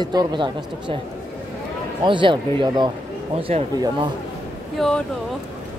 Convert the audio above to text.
Turvatarkastukseen. On siellä kyllä jono. On siellä kyllä jono. Jono.